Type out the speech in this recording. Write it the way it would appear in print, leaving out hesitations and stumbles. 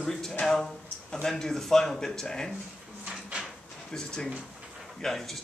Route to L and then do the final bit to N. Visiting, yeah, you just